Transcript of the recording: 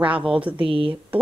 Raveled the